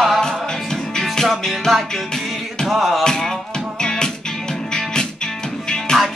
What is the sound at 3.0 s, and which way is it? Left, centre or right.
Music, centre.